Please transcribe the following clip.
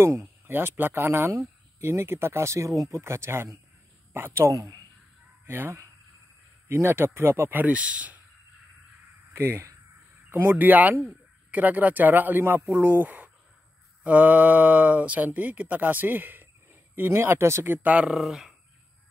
Ya, sebelah kanan ini kita kasih rumput gajahan Pakcong ya. Ini ada berapa baris. Oke. Kemudian kira-kira jarak 50 cm kita kasih ini ada sekitar